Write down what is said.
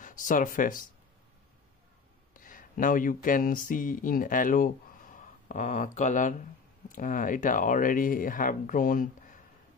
surface. Now you can see in yellow color, it already have drawn.